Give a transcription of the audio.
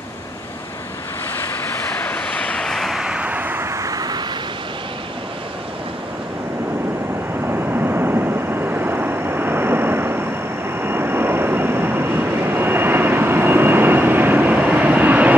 (no speech)